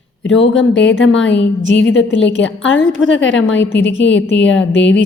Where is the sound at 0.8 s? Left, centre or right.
Left.